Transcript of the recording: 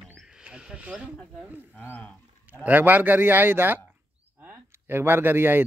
अच्छा, तोरे भाषा में? हाँ। एक बार गरियाई दा। हाँ? एक बार गरियाई।